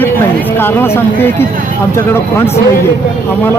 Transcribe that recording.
नाही. कारण सांगते की आमच्याकडं फंड्स नाही आहेत आम्हाला.